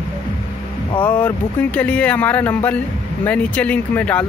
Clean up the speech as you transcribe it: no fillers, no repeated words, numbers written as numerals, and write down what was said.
और बुकिंग के लिए हमारा नंबर मैं नीचे लिंक में डाल।